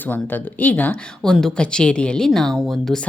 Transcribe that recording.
ಈಗ ಒಂದು ಕಚೇರಿಯಲ್ಲಿ ನಾವು ಒಂದು.